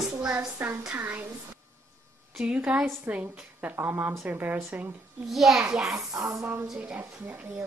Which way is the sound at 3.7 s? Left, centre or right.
Right.